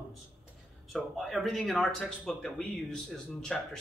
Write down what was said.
So everything in our textbook that we use is in chapter